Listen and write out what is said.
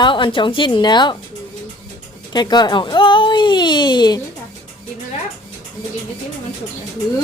เอาอันสองชิ้นแล้ว แค่ก็ออกโอ้ย กินแล้วมันกินก็กินมันสุก.